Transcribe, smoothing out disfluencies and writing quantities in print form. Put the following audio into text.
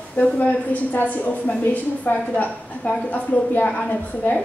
Welkom bij mijn presentatie over mijn meesterproef waar ik het afgelopen jaar aan heb gewerkt.